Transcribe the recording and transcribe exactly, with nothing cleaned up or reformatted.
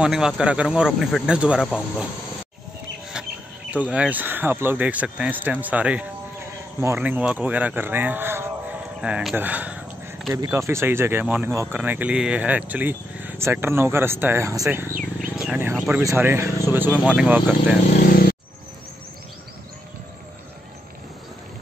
Morning walk करा करूँगा और अपनी फिटनेस दोबारा पाऊँगा। तो गाइस आप लोग देख सकते हैं इस टाइम सारे मॉर्निंग वॉक वगैरह कर रहे हैं एंड ये भी काफ़ी सही जगह है मॉर्निंग वॉक करने के लिए। ये है एक्चुअली सेक्टर नौ का रास्ता है यहाँ से एंड यहाँ पर भी सारे सुबह सुबह मॉर्निंग वॉक करते हैं।